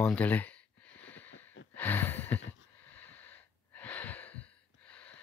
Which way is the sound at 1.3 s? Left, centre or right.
Left.